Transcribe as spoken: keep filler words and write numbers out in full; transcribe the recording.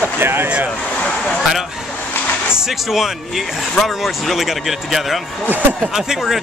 Yeah, yeah. Uh, I don't. Six to one. Robert Morris has really got to get it together. I'm, I think we're going to.